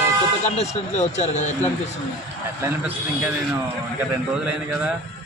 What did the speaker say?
కొత్త కంటెస్టెంట్లు వచ్చారు కదా, ఎట్లా అనిపిస్తుంది? ఎట్లా అనిపిస్తుంది? ఇంకా నేను ఇంకా 2 రోజులు అయింది కదా.